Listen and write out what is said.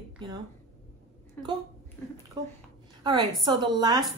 You know? Cool. Cool. All right, so the last